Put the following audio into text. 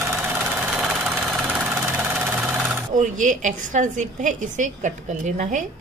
और ये extra zip है, इसे कट कर लेना है।